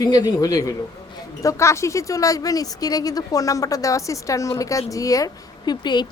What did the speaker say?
Fingering হইলেই হইলো। তো কাশিসে চলে আসবেন, স্ক্রিনে কিন্তু ফোন নাম্বারটা দেওয়া আছে, ইস্টার্ন মল্লিকা জি এর 58।